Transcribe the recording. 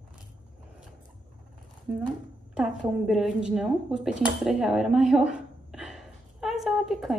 Não tá tão grande, não. O espetinho de R$ 3 era maior. Mas é uma picanha.